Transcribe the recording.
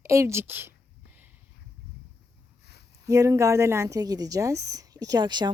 Evcik. Yarın Gardaland'e gideceğiz. İki akşam.